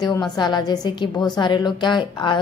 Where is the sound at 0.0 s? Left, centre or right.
Centre.